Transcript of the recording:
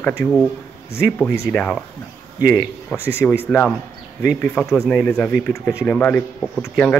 Wakati huu zipo hizi dawa. Je, kwa sisi Waislamu vipi fatwa zinaeleza vipi, tukiachilia mbali tukiangalia?